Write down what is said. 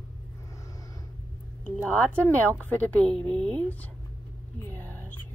Lots of milk for the babies. Yes.